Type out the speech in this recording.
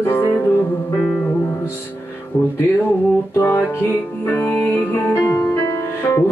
Dedos, o teu toque.